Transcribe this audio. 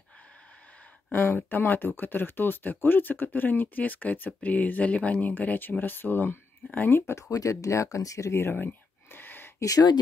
Томаты, у которых толстая кожица, которая не трескается при заливании горячим рассолом, они подходят для консервирования. Еще один.